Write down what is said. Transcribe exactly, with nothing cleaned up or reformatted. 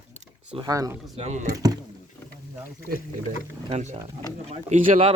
সুবহানাল্লাহ। ইনশাআল্লাহ।